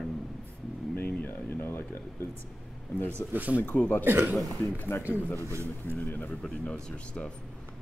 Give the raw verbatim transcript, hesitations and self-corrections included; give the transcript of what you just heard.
Mania, you know, like it's, and there's there's something cool about just being connected with everybody in the community and everybody knows your stuff.